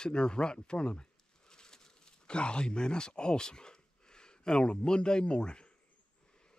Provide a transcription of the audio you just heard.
Sitting there right in front of me. Golly, man, that's awesome. And on a Monday morning.